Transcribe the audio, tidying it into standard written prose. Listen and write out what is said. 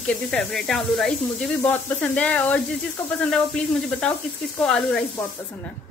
के भी फेवरेट है आलू राइस, मुझे भी बहुत पसंद है। और जिस जिसको पसंद है वो प्लीज़ मुझे बताओ किस किस को आलू राइस बहुत पसंद है।